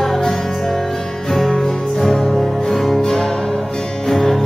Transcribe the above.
เธอ เธอ